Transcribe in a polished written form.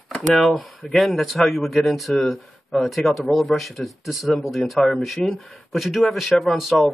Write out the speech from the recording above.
Now, again, that's how you would get into take out the Rollerbrush. You have to disassemble the entire machine, but you do have a chevron style